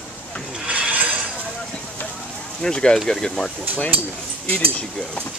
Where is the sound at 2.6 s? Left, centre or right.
Centre.